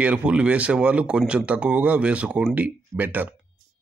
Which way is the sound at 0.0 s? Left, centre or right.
Centre.